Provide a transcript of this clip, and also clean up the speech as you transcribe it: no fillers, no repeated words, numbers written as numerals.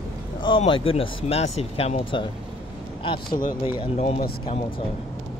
Oh my goodness, massive camel toe. Absolutely enormous camel toe.